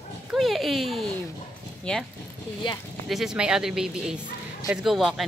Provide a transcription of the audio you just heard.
Kuya Abe. Yeah? Yeah. This is my other baby Ace. Let's go walk and